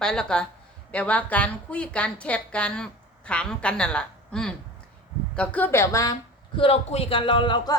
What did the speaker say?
ไปแล้วก็แบบว่าการคุยกันแชทกันถามกันนั่นแหละ ก็คือแบบว่า คือเราคุยกันเราก็